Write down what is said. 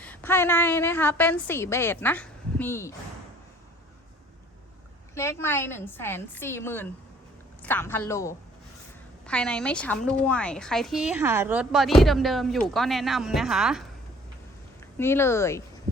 ภายในนะคะเป็นสีเบจนะ นี่ เลขไมล์143,000 โล ภายในไม่ช้ำด้วย ใครที่หารถบอดี้เดิมๆอยู่ก็แนะนำนะคะ นี่เลย